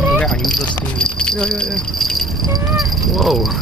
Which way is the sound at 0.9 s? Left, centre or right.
Left.